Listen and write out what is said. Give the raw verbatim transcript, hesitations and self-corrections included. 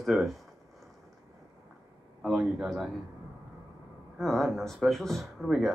Do it. How long you guys out here? Oh, I don't know, specials. What do we got?